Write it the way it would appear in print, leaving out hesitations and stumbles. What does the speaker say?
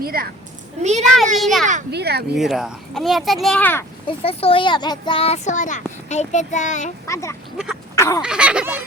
मीरा. मीरा, वीरा. वीरा. वीरा. आणि ह्याचा नेहा, ह्याचा सोयब, ह्याचा सोरा, आणि त्याचा पांढरा.